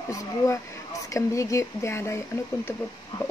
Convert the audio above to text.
أسبوع، بس كان بيجي يقضي عليا. أنا كنت.